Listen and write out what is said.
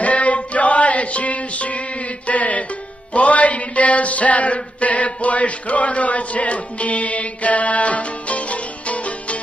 E pja e qilë syte, po i mle serbte, po i shkrono qetnika.